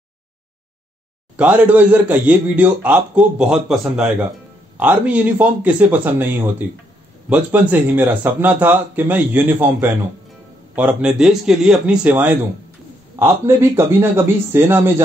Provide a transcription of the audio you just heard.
Car adviser का ये video आपको बहुत पसंद आएगा। आर्मी यूनिफॉर्म किसे पसंद नहीं होती। बचपन से ही मेरा सपना था कि मैं यूनिफॉर्म पहनूं और अपने देश के लिए अपनी सेवाएं दूं। आपने भी कभी ना कभी सेना में।